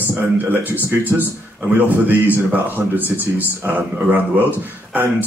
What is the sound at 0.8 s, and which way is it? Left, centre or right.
Speech, right.